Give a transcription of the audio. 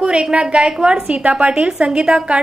Eknath Gaikwad, Sita Patil, Sangeeta.